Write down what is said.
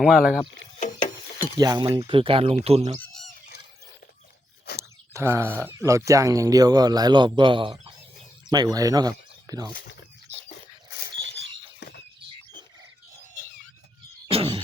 ว่าอะไรครับ ทุกอย่างมันคือการลงทุนครับ ถ้าเราจ้างอย่างเดียวก็หลายรอบก็ไม่ไหวเนาะครับ พี่น้อง